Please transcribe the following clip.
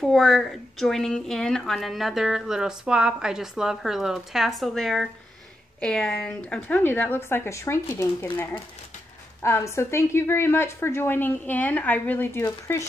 For joining in on another little swap. I just love her little tassel there. And I'm telling you, that looks like a Shrinky Dink in there. So thank you very much for joining in. I really do appreciate.